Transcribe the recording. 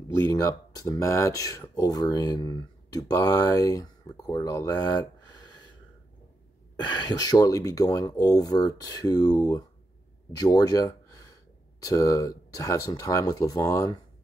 Leading up to the match over in Dubai, recorded all that. He'll shortly be going over to Georgia to have some time with Levan.